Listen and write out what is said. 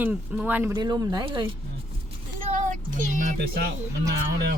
เมื่อวานนี้บ่ได้ล่มได้เฮ้ย มันมาแต่เช้ามันหนาวแล้ว